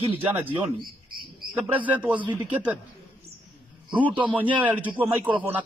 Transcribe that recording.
Lakini jana jioni the president was vindicated. Ruto mwenyewe alichukua microphone.